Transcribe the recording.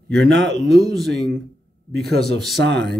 You're not losing because of signs.